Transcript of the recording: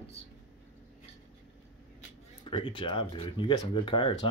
Great job, dude. You got some good cards, huh?